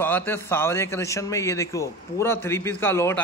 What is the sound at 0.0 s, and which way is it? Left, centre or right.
A man's voice, centre.